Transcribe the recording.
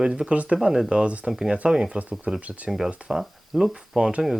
Być wykorzystywany do zastąpienia całej infrastruktury przedsiębiorstwa lub w połączeniu.